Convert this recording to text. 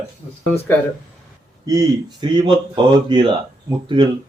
നമസ്കാരം. ഈ ശ്രീമദ് ഭഗവത്ഗീത മുത്തുകൾ.